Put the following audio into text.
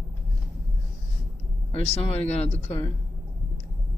Or somebody got out the car.